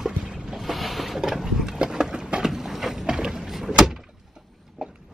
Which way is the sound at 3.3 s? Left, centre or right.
Centre.